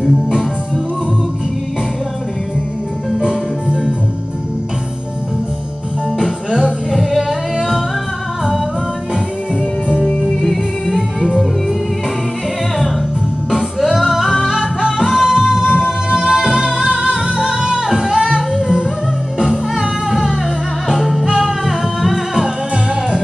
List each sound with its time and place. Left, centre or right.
3.2 s music: right
6.9 s singing: centre
10.2 s music: centre
13.5 s music: centre
14.5 s music: centre
20.1 s music: centre